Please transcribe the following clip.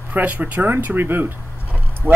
Press return to reboot.